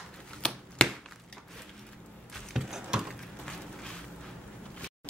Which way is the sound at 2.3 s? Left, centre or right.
Centre.